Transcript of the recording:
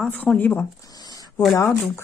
Franc libre. Voilà, donc.